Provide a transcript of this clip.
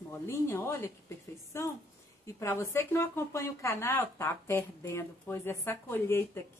Molinha, olha que perfeição. E para você que não acompanha o canal, tá perdendo, pois essa colheita aqui.